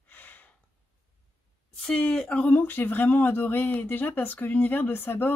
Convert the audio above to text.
C'est un roman que j'ai vraiment adoré, déjà parce que l'univers de Sabor